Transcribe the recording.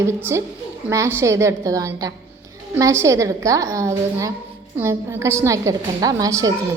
വേവിച്ച് മാഷ് ചെയ്തെടുത്തതാണ് കേട്ടോ. മാഷ് ചെയ്തെടുക്കുക, അതിങ്ങനെ കഷ്ണാക്കി എടുക്കണ്ട, മാഷ് ചെയ്ത്.